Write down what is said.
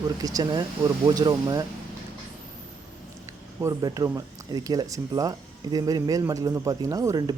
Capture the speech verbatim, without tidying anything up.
ஒரு கிச்சனு, ஒரு பூஜை ரூமு, ஒரு பெட்ரூமு. இது கீழே சிம்பிளாக. இதேமாரி மேல் மாடியில் வந்து பார்த்தீங்கன்னா ஒரு ரெண்டு.